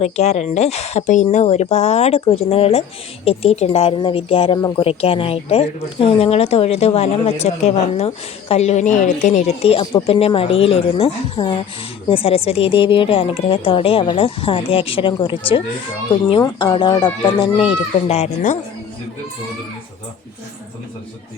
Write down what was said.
കുറിക്കാറുണ്ട്. അപ്പോൾ ഇന്ന് ഒരുപാട് കുരുന്നുകൾ എത്തിയിട്ടുണ്ടായിരുന്നു വിദ്യാരംഭം കുറിക്കാനായിട്ട്. ഞങ്ങൾ തൊഴുത് വലം വച്ചൊക്കെ വന്നു. കല്ലൂനെ എഴുത്തിനിരുത്തി അപ്പൂപ്പന്റെ മടിയിലിരുന്ന് സരസ്വതീ ദേവിയുടെ അനുഗ്രഹത്തോടെ അവൾ ആദ്യാക്ഷരം കുറിച്ചു. കുഞ്ഞും അവളോടൊപ്പം തന്നെ ഇരിപ്പുണ്ടായിരുന്നു. സരസ്വതി.